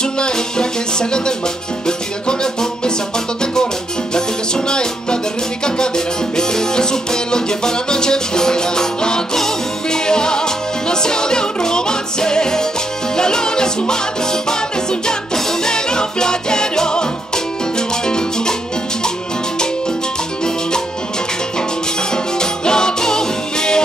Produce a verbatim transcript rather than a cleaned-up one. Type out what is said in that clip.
Una hembra que salió del mar, vestida con espuma y zapatos de coral. La cumbia es una hembra de rítmica cadera, entre entre su pelo lleva la noche entera. La cumbia nació de un romance, la luna es su madre, su padre es un llanto, es un negro playero. La cumbia.